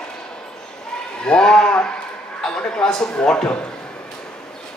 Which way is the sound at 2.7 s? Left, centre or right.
Centre.